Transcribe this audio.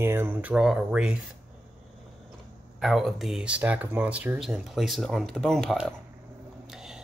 And draw a Wraith out of the stack of monsters and place it onto the bone pile.